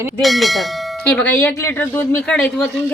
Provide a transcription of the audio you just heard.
1.5 litre. हे बघा, 1 litre दूध मी कढईत वतून.